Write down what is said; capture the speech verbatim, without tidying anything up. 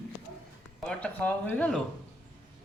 খাবারটা খাওয়া হয়ে গেল।